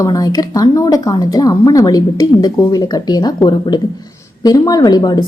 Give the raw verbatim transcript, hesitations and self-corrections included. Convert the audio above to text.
நாயக்கர் தன்னோட காலத்தில் அம்மனை வழிபட்டு இந்த கோவிலை கட்டியதாக கூறப்படுது. பெருமாள் வழிபாடு.